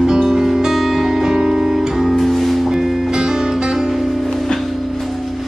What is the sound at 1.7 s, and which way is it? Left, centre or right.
Music, centre.